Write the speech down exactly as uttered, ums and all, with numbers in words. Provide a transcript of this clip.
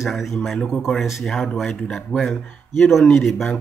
In my local currency, how do I do that? Well, you don't need a bank.